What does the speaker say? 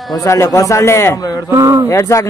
కోసాలే కోసాలే ఏడ్సాక.